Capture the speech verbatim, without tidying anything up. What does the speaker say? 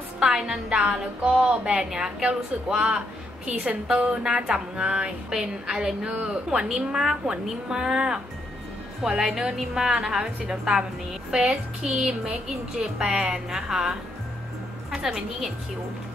สไตล์นันดาแล้วก็แบรนด์เนี้ยแก้วรู้สึกว่าพรีเซนเตอร์น่าจำง่าย เป็นอายไลเนอร์หัวนิ่มมาก หัวนิ่มมาก หัว liner นิ่มมากนะคะ เป็นสีน้ำตาลแบบนี้ Face Cream Made in Japan นะคะ น่าจะเป็นที่เขียนคิ้ว